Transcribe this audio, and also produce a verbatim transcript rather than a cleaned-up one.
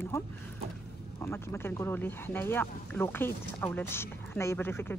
هما كما كنقولوا ليه حنايا الوقيد اولا حنايا بالريف.